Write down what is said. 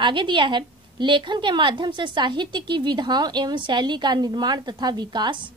आगे दिया है, लेखन के माध्यम से साहित्य की विधाओं एवं शैली का निर्माण तथा विकास।